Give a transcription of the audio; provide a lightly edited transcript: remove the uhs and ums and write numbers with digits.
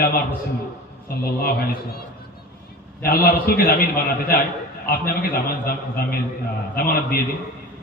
আমার রসুল সাল্লাল্লাহু আলাইহি ওয়াসাল্লাম, যে আল্লাহ রসুলকে জামিন বানাতে চাই, আপনি আমাকে জামানত দিয়ে দিন।